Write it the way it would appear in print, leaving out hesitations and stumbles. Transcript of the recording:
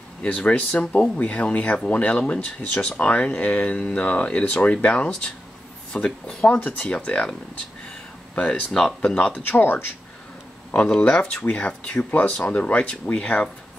It's very simple. We only have one element. It's just iron, and it is already balanced for the quantity of the element, but not the charge. On the left we have 2 plus. On the right we have